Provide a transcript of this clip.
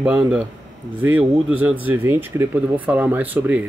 Banda VU220, que depois eu vou falar mais sobre ele.